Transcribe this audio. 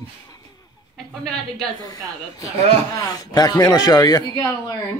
I don't know how to guzzle gum. I'm sorry. Pac-Man will show you. You got to learn.